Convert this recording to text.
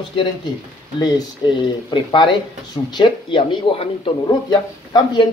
Quieren que les prepare su chef y amigo Hamilton Urrutia. También.